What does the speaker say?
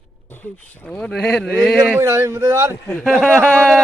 ও রে রে।